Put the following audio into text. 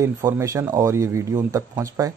Information और ये video उन तक पहुंच पाए।